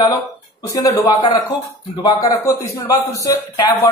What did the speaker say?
डालो, उसके अंदर डुबा कर रखो, 30 मिनट बाद फिर से टैप।